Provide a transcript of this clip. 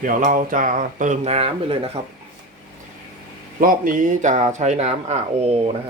เดี๋ยวเราจะเติมน้ำไปเลยนะครับ รอบนี้จะใช้น้ำ RO นะฮะ